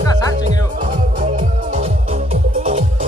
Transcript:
Searching.